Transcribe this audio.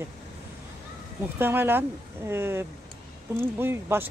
Muhtemelen bunun bu başka.